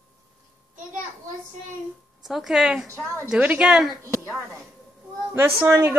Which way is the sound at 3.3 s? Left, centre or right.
Centre.